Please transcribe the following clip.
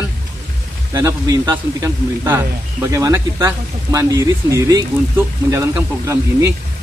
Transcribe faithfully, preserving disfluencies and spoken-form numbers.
Dana pemerintah, suntikan pemerintah. Bagaimana kita mandiri sendiri untuk menjalankan program ini.